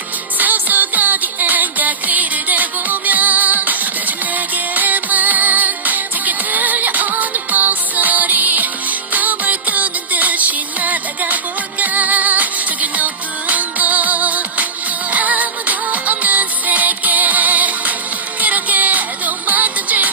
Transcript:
숲속 어디엔가 귀를 대보면 오직 내게만 작게 들려오는 목소리. 꿈을 꾸는 듯이 날아가 볼까? 저기 높은 곳 아무도 없는 세계. 그렇게도 멋진.